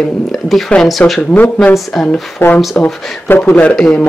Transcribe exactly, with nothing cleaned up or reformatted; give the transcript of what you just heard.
different social movements and forms of popular uh,